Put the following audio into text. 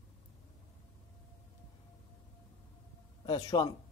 Evet, şu an.